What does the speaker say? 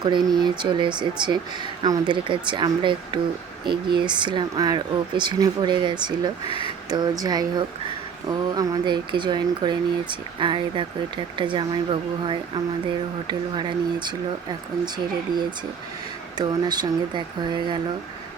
করে নিয়ে চলে এসেছে আমাদের কাছে। আমরা একটু এগিয়ে এসেছিলাম আর ও পেছনে পড়ে গেছিলো। তো যাই হোক, ও আমাদেরকে জয়েন করে নিয়েছে। আর এই দেখো, এটা একটা জামাইবাবু হয়, আমাদের হোটেল ভাড়া নিয়েছিল, এখন ছেড়ে দিয়েছে। তো ওনার সঙ্গে দেখা হয়ে গেল।